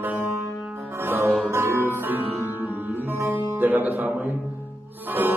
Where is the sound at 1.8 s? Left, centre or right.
Right.